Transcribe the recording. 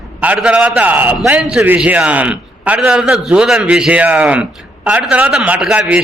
అటు తర్వాత మైన్స్ విషయం, అటు తర్వాత జూదం విషయం, అటు తర్వాత మటకా.